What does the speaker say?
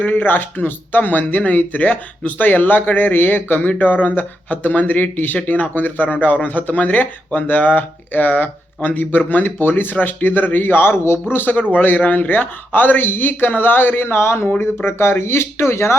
ಇಲ್ರಿ, ಅಷ್ಟು ನುಸ್ತ ಮಂದಿನ ಐತ್ರಿ. ನುಸ್ತ ಎಲ್ಲ ಕಡೆ ರೀ. ಕಮಿಟಿ ಅವ್ರು ಒಂದು 10 ಮಂದಿ ರೀ, ಟೀ ಶರ್ಟ್ ಏನು ಹಾಕೊಂಡಿರ್ತಾರೆ ನೋಡ್ರಿ, ಅವ್ರ ಒಂದು 10 ಮಂದಿ ರೀ, ಒಂದು ಇಬ್ಬರು ಮಂದಿ ಪೊಲೀಸ್ರು ಅಷ್ಟು ಇದ್ರ ರೀ. ಯಾರು ಒಬ್ರು ಸಗಡ್ ಒಳಗೆ ಇರಂಗಿಲ್ಲ ರೀ. ಆದ್ರೆ ಈ ಕನದಾಗ ರೀ ನಾ ನೋಡಿದ ಪ್ರಕಾರ ಇಷ್ಟು ಜನ.